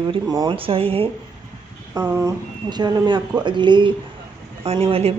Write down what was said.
बड़ी मॉल्स आई है। इंशाअल्लाह मैं आपको अगले आने वाले।